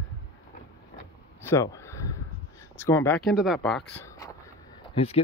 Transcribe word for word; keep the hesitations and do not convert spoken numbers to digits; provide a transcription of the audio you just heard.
So it's going back into that box, and it's getting